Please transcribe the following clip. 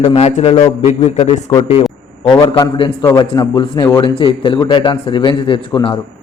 మ్యాచ్లలో big victories కొట్టి over కాన్ఫిడెన్స్తో వచ్చిన బుల్స్ని ఓడించి తెలుగు టైటాన్స్ రివెంజ్ తెచ్చుకున్నారు.